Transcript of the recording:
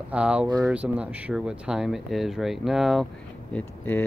Hours. I'm not sure what time it is right now. It